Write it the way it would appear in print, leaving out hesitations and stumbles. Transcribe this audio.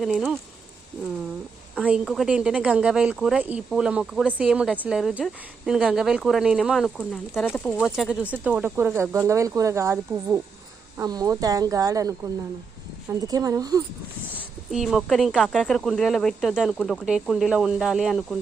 నేను ఇంకొకటి ఏంటంటే గంగవేలు కూర, ఈ పూల మొక్క కూడా సేమ్ ఉండే. అసలు రోజు నేను గంగవేలు కూర నేనేమో అనుకున్నాను. తర్వాత పువ్వు వచ్చాక చూస్తే తోటకూర, గంగవేలు కూర కాదు పువ్వు. అమ్మో thank God అనుకున్నాను. అందుకే మనం ఈ మొక్కని ఇంకా అక్కడక్కడ కుండీలలో పెట్టొద్దు అనుకుంటే, ఒకటే కుండీలో ఉండాలి అనుకుంటా.